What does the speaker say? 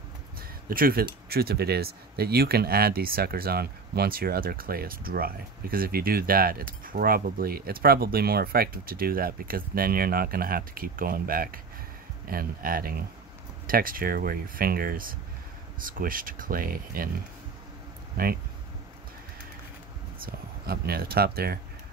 The truth of it is that you can add these suckers on once your other clay is dry, because if you do that, it's probably more effective to do that, because then you're not going to have to keep going back and adding texture where your fingers squished clay in, right? So up near the top there.